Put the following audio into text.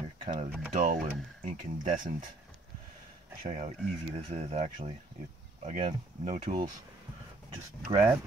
They're kind of dull and incandescent. I'll show you how easy this is actually. Again, no tools. Just grab.